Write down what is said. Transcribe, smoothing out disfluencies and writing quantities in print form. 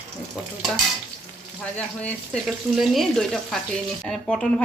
এই পটলটা ভাজা হয়ে এসছে, এটা তুলে নিয়ে দইটা ফাটিয়ে নিই। পটল।